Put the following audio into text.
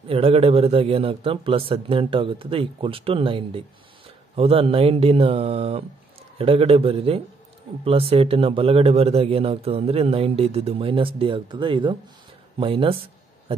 ಎಡಗಡೆ ಬರೆದಾಗ ಏನಾಗ್ತದೆ? ಪ್ಲಸ್ 18 ಆಗುತ್ತದೆ, equals to 9d. ಹೌದಾ? 9ಡಿನ ಎಡಗಡೆ ಬರೀರಿ, ಪ್ಲಸ್ 8ನ ಬಲಗಡೆ ಬರೆದಾಗ ಏನಾಗ್ತದೆ ಅಂದರೆ 9d ಇದ್ದಿದ್ದು ಮೈನಸ್ ಡಿ ಆಗ್ತದೆ, ಇದು ಮೈನಸ್.